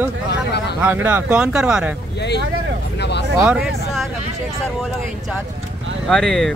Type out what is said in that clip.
भांगड़ा कौन करवा रहा है? और अभिषेक सर वो लोग इंचार्ज। अरे।